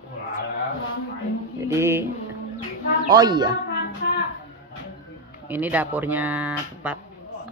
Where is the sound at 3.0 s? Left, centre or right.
Centre.